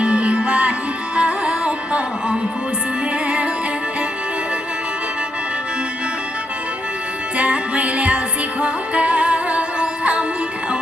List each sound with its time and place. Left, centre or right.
0.0 s music: right
7.3 s music: right